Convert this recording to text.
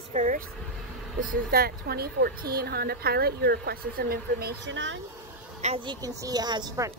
First, this is that 2014 Honda Pilot you requested some information on. As you can see, it has front